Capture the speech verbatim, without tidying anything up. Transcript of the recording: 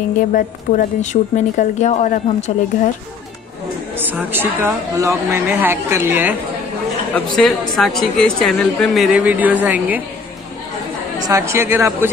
But पूरा दिन shoot में निकल गया और अब हम चले घर। साक्षी का व्लॉग मैंने हैक कर लिया है। अब से साक्षी के इस चैनल पे मेरे वीडियोस आएंगे। साक्षी अगर आपको।